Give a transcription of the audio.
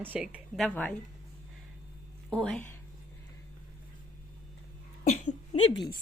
Давай. Ой. Не бійся.